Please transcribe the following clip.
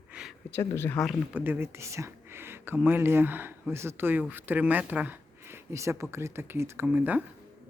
Хоча дуже гарно подивитися. Камелія висотою в 3 метри і вся покрита квітками, да?